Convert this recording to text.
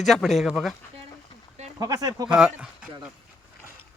जापडे आहे का बघा. खोका साहेब, खोका. हा.